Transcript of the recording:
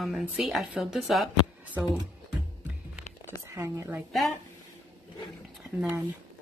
And see, I filled this up, so just hang it like that, and then